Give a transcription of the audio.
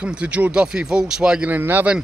Welcome to Joe Duffy Volkswagen in Navan.